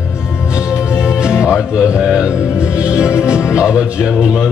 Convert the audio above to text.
Aren't the hands of a gentleman.